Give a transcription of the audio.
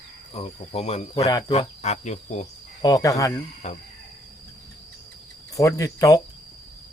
เออผมมัน บ่ได้ตัว อัดอยู่ปู่ ออกจากหัน ครับ ฝนที่ตก